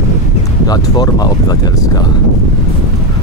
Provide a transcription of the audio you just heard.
Platforma Obywatelska.